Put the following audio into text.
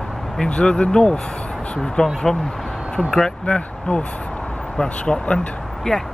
Angel of the North. So we've gone from Gretna, North, well, Scotland. Yeah.